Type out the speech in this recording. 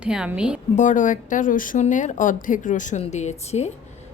আমি বড় একটা রসুনের অর্ধেক রসুন দিয়েছি।